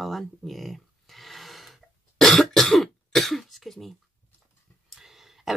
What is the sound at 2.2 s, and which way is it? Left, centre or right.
Cough, centre.